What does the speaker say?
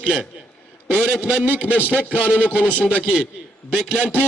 Öğretmenlik Meslek Kanunu konusundaki beklenti.